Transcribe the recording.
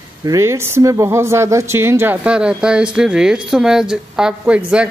Rates में बहुत ज़्यादा चेंज आता रहता है, इसलिए रेट्स तो मैं आपको एग्जैक्ट।